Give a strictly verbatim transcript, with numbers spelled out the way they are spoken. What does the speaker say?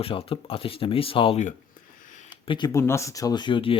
Boşaltıp ateşlemeyi sağlıyor. Peki bu nasıl çalışıyor diye.